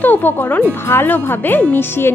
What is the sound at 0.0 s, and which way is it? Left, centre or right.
Speech, left.